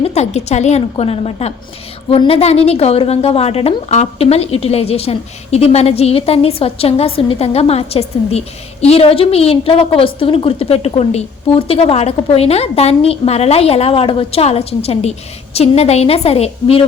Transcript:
తగ్గించాలి అనుకోను అనమాట. ఉన్నదానిని గౌరవంగా వాడడం ఆప్టిమల్ యూటిలైజేషన్. ఇది మన జీవితాన్ని స్వచ్ఛంగా, సున్నితంగా మార్చేస్తుంది. ఈరోజు మీ ఇంట్లో ఒక వస్తువుని గుర్తుపెట్టుకోండి. పూర్తిగా వాడకపోయినా దాన్ని మరలా ఎలా వాడవచ్చో ఆలోచించండి. చిన్నదైనా సరే మీరు.